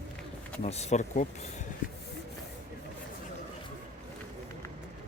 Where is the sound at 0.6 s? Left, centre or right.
Left.